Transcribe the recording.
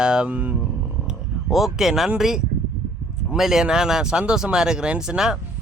Okay, நன்றி. உண்மையிலேயே நான் சந்தோஷமாக இருக்கிறேன்னு சொன்னால்.